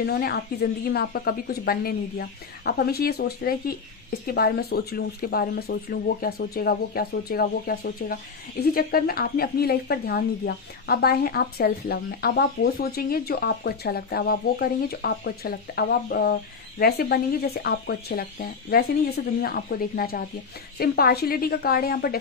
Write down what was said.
जिन्होंने आपकी ज़िंदगी में आपका कभी कुछ बनने नहीं दिया। आप हमेशा ये सोचते रहे कि इसके बारे में सोच लूँ, उसके बारे में सोच लूँ, वो क्या सोचेगा, वो क्या सोचेगा, वो क्या सोचेगा। इसी चक्कर में आपने अपनी लाइफ पर ध्यान नहीं दिया। अब आए हैं आप सेल्फ लव में। अब आप वो सोचेंगे जो आपको अच्छा लगता है, अब आप वो करेंगे जो आपको अच्छा लगता है, अब आप वैसे बनेंगे जैसे आपको अच्छे लगते हैं, वैसे नहीं जैसे दुनिया आपको देखना चाहती है। सो इम्पार्शियलिटी का कार्ड है यहाँ पर।